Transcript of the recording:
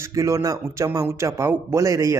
કિલોના ઊંચામાં ઊંચા ભાવ બોલાઈ રહ્યા.